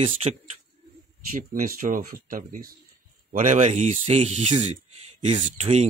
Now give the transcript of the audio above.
Strict Chief Minister of Uttar Pradesh. Whatever he say, he is doing.